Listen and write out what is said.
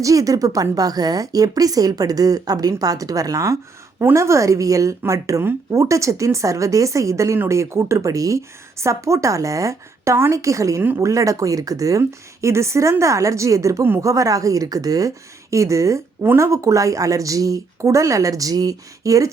Allergy எதிர்ப்பு பண்பாக எப்படி செயல்படுது அப்படின்னு பார்த்துட்டு வரலாம். உணவு அறிவியல் மற்றும் ஊட்டச்சத்தின் சர்வதேச இதழினுடைய கூற்றுப்படி சப்போட்டால டானிக்குகளின் உள்ளடக்கம் இருக்குது. இது சிறந்த அலர்ஜி எதிர்ப்பு முகவராக இருக்குது. இது உணவு குழாய் அலர்ஜி, குடல் அலர்ஜி,